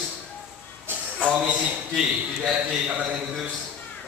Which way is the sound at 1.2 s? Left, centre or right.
Right.